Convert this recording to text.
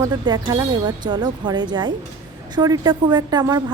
তোমাদের দেখালাম, এবার চলো ঘরে যাই। শরীরটা খুব একটা আমার।